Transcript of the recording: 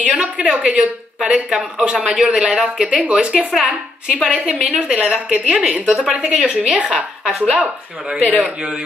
Yo no creo que yo parezca, o sea, mayor de la edad que tengo. Es que Fran sí parece menos de la edad que tiene. Entonces parece que yo soy vieja a su lado. Sí, verdad que pero yo digo.